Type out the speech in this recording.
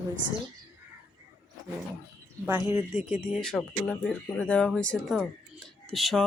হয়েছে। তো বাহিরের দিকে দিয়ে সবগুলো বের করে দেওয়া হয়েছে। তো সব।